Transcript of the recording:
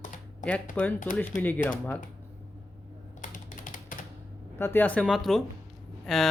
1.40 milligram ভাগ, তাতে আছে মাত্র।